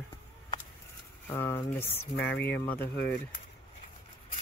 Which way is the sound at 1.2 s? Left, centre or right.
Centre.